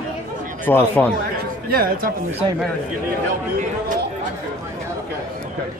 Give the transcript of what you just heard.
It's a lot of fun. Yeah, it's up in the same area. You need help moving at all? I'm good. Okay.